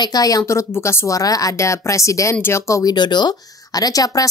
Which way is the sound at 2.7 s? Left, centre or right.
Left.